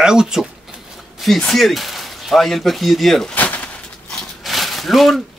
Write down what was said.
عاودتو فيه série، ها هي ال paquet ديالو. لون.